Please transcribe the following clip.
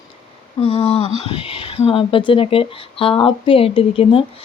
അപ്പച്ചനൊക്കെ happy ആയിട്ടിരിക്കുന്നു.